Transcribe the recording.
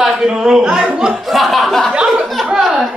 In the room. Like, what? Y'all, bruh.